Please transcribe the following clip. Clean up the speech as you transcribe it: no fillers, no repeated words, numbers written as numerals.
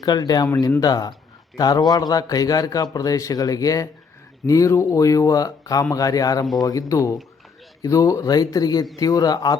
ಡ್ಯಾಮ್ನಿಂದ ಧಾರವಾಡದ ಕೈಗಾರಿಕಾ ಪ್ರದೇಶಗಳಿಗೆ ನೀರು ಒಯ್ಯುವ ಕಾಮಗಾರಿ ಆರಂಭವಾಗಿದ್ದು, ಇದು ರೈತರಿಗೆ ತೀವ್ರ.